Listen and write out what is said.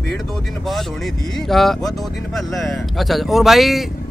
भीड़ 2 दिन बाद होनी थी, वह 2 दिन पहले है। अच्छा, और भाई।